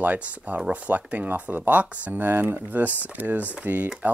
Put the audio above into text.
Lights reflecting off of the box. And then this is the